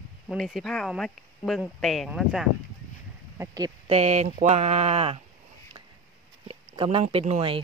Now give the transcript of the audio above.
มื้อนี้สิพาออกมาเบิ่งแตงเนาะจ้ะ มาเก็บแตงกวา กำลังเป็นหน่วย